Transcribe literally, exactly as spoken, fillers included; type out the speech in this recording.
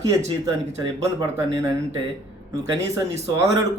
జీవితానికి చాలా ఇబ్బంది పడతాను నేను అని అంటే, నువ్వు కనీసం నీ సోదరుడు.